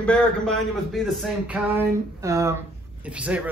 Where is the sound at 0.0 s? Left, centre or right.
Centre.